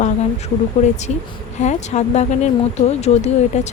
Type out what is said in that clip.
বাগান শুরু করেছি। হ্যাঁ, ছাদ বাগানের মতো, যদিও এটা।